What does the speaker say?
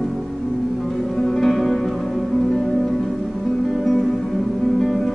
(no speech)